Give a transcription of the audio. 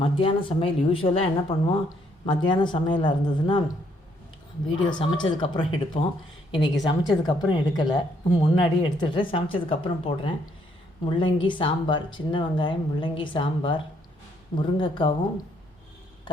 மத்தியான சமையல் யூஸ்வலாக என்ன பண்ணுவோம், மத்தியான சமையலாக இருந்ததுன்னா வீடியோ சமைச்சதுக்கப்புறம் எடுப்போம். இன்றைக்கி சமைச்சதுக்கப்புறம் எடுக்கலை, முன்னாடியே எடுத்துடுறேன், சமைச்சதுக்கப்புறம் போடுறேன். முள்ளங்கி சாம்பார், சின்ன வெங்காயம் முள்ளங்கி சாம்பார், முருங்கைக்காவும்.